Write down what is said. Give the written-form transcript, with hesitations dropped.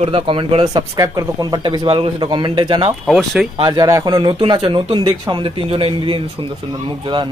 করে দাও, কমেন্ট করে দাও, সাবস্ক্রাইব করে দাও, কোন পার্টটা বেশি ভালো লাগে সেটা কমেন্টে জানাও অবশ্যই। আর যারা এখনো নতুন আছে, নতুন দেখছো আমাদের তিনজনের সুন্দর সুন্দর মুখ, যারা।